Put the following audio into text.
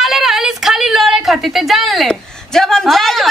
रहलिस खाली लड़े खातिर ते जान ले। जब हम जाए।